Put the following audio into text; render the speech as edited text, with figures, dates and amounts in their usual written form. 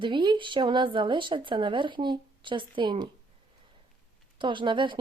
Дві ще у нас залишаться на верхній частині. Тож на верхній